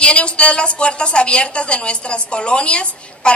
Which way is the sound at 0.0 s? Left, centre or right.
Left.